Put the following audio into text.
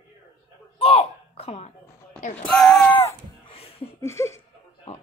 Oh, come on. There we go. Oh.